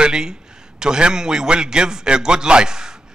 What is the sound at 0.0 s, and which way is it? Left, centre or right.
A man's voice, centre.